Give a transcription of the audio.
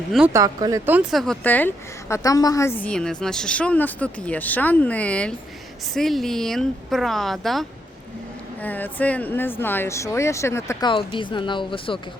Ну так, Колітон — це готель, а там магазини. Значить, що в нас тут є? Шанель, Селін, Прада. Це не знаю, що, я ще не така обізнана у високих.